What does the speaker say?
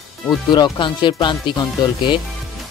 উত্তর অক্ষাংশের প্রান্তিক অঞ্চলকে।